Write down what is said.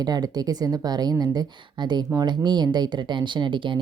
അടുത്തേക്ക് ചെന്ന് പറയുന്നുണ്ട്, അതെ മോളെ, നീ എന്താ ഇത്ര ടെൻഷൻ അടിക്കാൻ?